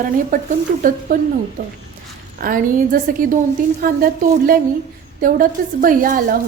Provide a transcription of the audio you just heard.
कारण हे पटकन तुटत पण नव्हतं. आणि जसं की 2-3 फांद्या तोडल्या मी, तेवढ्यातच भैया आला.